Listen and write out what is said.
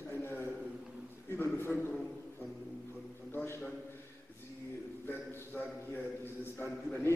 Eine Überbevölkerung von Deutschland. Sie werden sozusagen hier dieses Land übernehmen.